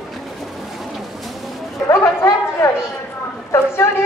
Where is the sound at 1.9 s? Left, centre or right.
Left.